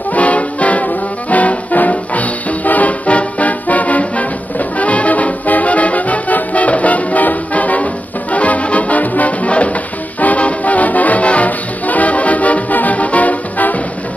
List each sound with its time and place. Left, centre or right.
0.1 s music: left